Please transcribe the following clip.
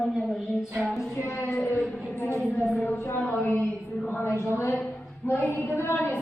Życia. No i swojej kochanej żony. No i generalnie.